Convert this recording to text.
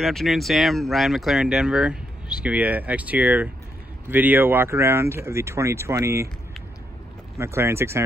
Good afternoon, Sam. Ryan McLaren, Denver. Just give you an exterior video walk around of the 2020 McLaren 600.